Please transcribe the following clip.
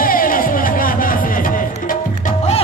Langsung.